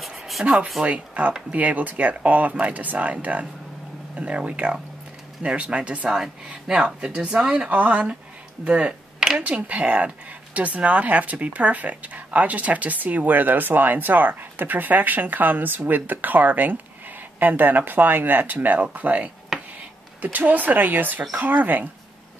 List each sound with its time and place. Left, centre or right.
0.3 s a sound: centre
0.8 s speech: right
6.0 s a woman's voice: centre; by 19.3 s right
20.3 s speech: right